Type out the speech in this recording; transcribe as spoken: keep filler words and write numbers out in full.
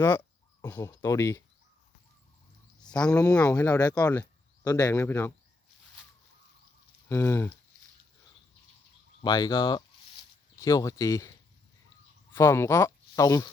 ก็โอ้โหโตดี สร้างร่มเงาให้เราได้ก้อนเลย ต้นแดงเนี่ยพี่น้อง เออ ใบก็ เขี้ยวขจี ฟอร์มก็ตรง